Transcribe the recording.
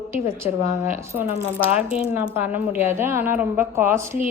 ஒட்டி வச்சுருவாங்க. ஸோ நம்ம பார்கெயின்லாம் பண்ண முடியாது. ஆனால் ரொம்ப காஸ்ட்லி.